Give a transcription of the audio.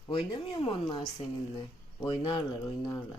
Oynamıyor mu onlar seninle? Oynarlar, oynarlar.